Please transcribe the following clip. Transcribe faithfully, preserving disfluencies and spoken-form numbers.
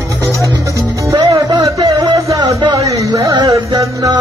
Tó o bá tó owó sàbọ̀ ìyá ẹ̀jẹ̀ náà.